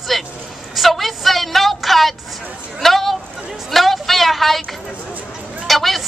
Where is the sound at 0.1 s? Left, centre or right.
Centre.